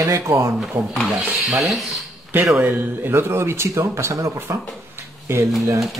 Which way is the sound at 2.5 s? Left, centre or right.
Right.